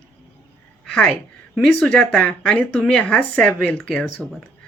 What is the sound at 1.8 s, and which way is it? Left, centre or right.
Speech, centre.